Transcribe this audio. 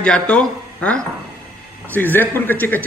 Jatuh, ha? Si Z pun kecil-kecil.